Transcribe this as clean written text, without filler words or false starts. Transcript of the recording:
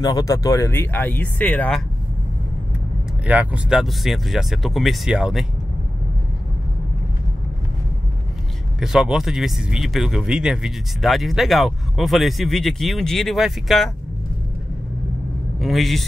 Na rotatória ali, aí será já considerado o centro, já setor comercial, né? O pessoal gosta de ver esses vídeos, pelo que eu vi, né? Vídeo de cidade, legal. Como eu falei, esse vídeo aqui, um dia ele vai ficar um registro.